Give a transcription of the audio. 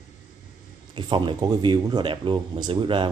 Cái phòng này có cái view rất là đẹp luôn. Mình sẽ bước ra.